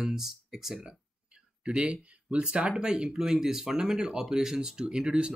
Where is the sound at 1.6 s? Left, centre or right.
Centre.